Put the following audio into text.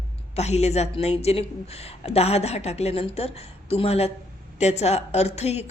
पाहिले जात नाही, जेणे 10-10 टाकल्यानंतर तुम्हाला त्याचा अर्थही.